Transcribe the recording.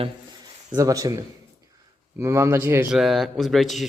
Zobaczymy. Mam nadzieję, że uzbroicie się.